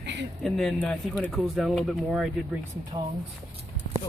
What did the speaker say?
And then I think when it cools down a little bit more, I did bring some tongs.